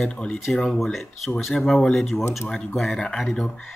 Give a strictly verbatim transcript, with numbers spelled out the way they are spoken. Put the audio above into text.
Or Ethereum wallet. So whichever wallet you want to add, you go ahead and add it up.